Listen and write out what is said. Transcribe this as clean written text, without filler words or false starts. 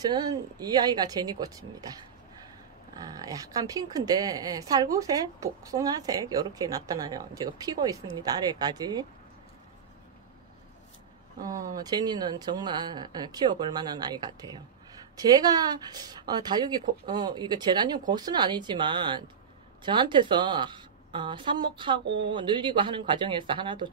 저는 이 아이가 제니꽃입니다. 약간 핑크인데 살구색, 복숭아색 이렇게 나타나요. 이제 피고 있습니다. 아래까지. 제니는 정말 키워볼 만한 아이 같아요. 제가 다육이 이거 제라늄 고수는 아니지만 저한테서 삽목하고 늘리고 하는 과정에서 하나도.